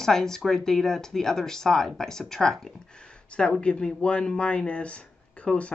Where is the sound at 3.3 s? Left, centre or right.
Left.